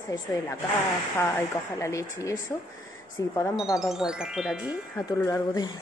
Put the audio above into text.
Eso de la caja y coger la leche y eso. Si podemos dar dos vueltas por aquí, a todo lo largo de